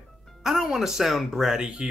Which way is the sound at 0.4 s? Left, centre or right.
Centre.